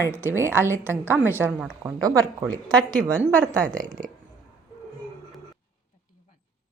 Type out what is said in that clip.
ಮಾಡಿರ್ತೀವಿ, ಅಲ್ಲಿ ತನಕ ಮೆಜರ್ ಮಾಡಿಕೊಂಡು ಬರ್ಕೊಳ್ಳಿ. 31 ಬರ್ತಾ ಇದೆ ಇಲ್ಲಿ.